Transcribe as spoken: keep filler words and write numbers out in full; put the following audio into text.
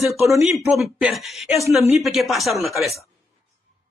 Quando nem próprio per, esse não nem porque passaram na cabeça.